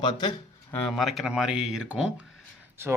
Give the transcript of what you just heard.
பார்த்து மறைக்கிற மாதிரி இருக்கும். ஸோ.